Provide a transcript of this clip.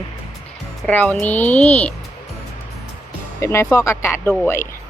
เรานี้ เป็นไม้ฟอกอากาศด้วย